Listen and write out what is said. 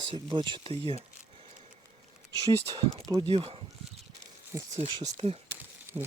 Як бачите, є 6 плодів. Із цих 6 ми